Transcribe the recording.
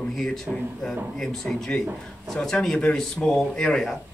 From here to the MCG. So it's only a very small area.